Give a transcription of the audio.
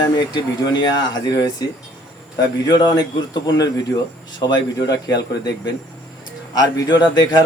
আমি একটি ভিডিও নিয়ে হাজির হয়েছি। তা ভিডিওটা অনেক গুরুত্বপূর্ণ ভিডিও, সবাই ভিডিওটা খেয়াল করে দেখবেন। আর ভিডিওটা দেখার